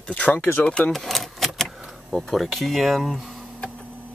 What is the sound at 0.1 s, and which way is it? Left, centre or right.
Speech, left.